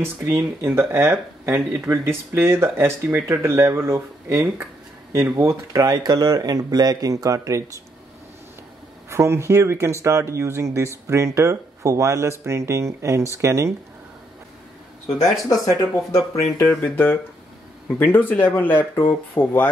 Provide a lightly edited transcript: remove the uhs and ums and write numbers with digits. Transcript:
Screen in the app, and it will display the estimated level of ink in both tricolor and black ink cartridge. From here we can start using this printer for wireless printing and scanning. So that's the setup of the printer with the Windows 11 laptop for wireless.